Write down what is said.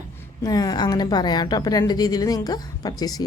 അങ്ങനെ പറയാം കേട്ടോ. അപ്പോൾ രണ്ട് രീതിയിൽ നിങ്ങൾക്ക് പർച്ചേസ് ചെയ്യാം.